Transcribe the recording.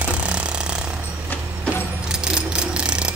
(no speech)